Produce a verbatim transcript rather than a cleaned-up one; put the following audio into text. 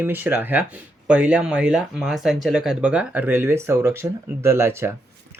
मिश्रा ह्या पहिल्या महिला महासंचालक आहेत बघा रेल्वे संरक्षण दलाच्या.